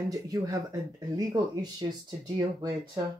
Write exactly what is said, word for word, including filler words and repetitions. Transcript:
And you have a, a legal issues to deal with. Uh,